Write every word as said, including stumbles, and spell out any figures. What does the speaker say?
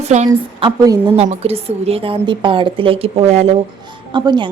Friends, അപ്പോൾ ഇന്ന് നമുക്കൊരു സൂര്യകാന്തി പാടത്തിലേക്ക് പോയാലോ? അപ്പോൾ ഞങ്ങൾ.